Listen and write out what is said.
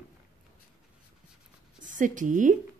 City.